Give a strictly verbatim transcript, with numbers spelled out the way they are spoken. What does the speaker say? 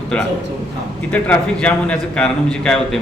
पुतळा, तिथं traffic jam होण्याचं कारण म्हणजे काय होते?